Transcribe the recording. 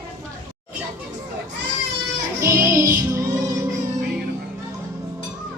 Issue.